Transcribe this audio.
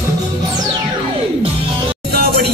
காவடி.